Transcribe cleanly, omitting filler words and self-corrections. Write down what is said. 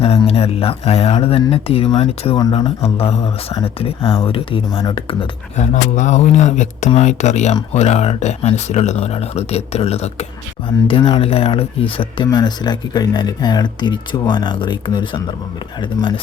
അങ്ങനെയല്ല, അയാൾ തന്നെ തീരുമാനിച്ചത് കൊണ്ടാണ് അള്ളാഹു അവസാനത്തിൽ ആ ഒരു തീരുമാനം എടുക്കുന്നത്. കാരണം അള്ളാഹുവിന് വ്യക്തമായിട്ടറിയാം ഒരാളുടെ മനസ്സിലുള്ളതും ഒരാളുടെ ഹൃദയത്തിലുള്ളതൊക്കെ. അന്ത്യനാളിൽ അയാൾ ഈ സത്യം മനസ്സിലാക്കി കഴിഞ്ഞാൽ അയാൾ തിരിച്ചു പോകാൻ ആഗ്രഹിക്കുന്ന ഒരു സന്ദർഭം വരും. അയാളിത്.